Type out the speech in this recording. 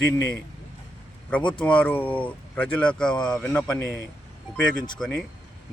దీన్ని ప్రభుత్వం వారు ప్రజల యొక్క విన్నపాన్ని ఉపయోగించుకొని.